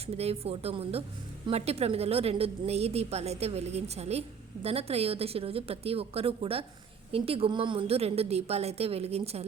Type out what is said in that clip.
Lakshmidevi photo ముందు మట్టి ప్రమిదలో 2 నెయ్యి దీపాలు అయితే వెలిగించాలి. ధనత్రయోదశి రోజు ప్రతి ఒక్కరూ కూడా ఇంటి గుమ్మం ముందు 2 దీపాలు అయితే వెలిగించాలి.